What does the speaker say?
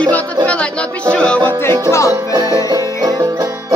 But the Twilight not be sure what they convey.